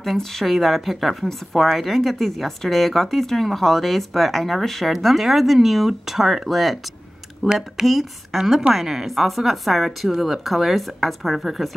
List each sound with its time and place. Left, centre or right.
0.0 s a woman's voice: centre